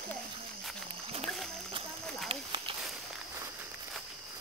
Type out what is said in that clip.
Déjeme ahí sacando el agua.